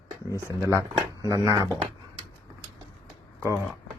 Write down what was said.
มีสัญลักษณ์ด้านหน้าบอก ก็